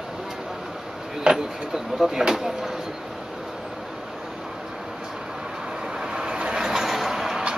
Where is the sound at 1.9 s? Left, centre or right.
Centre.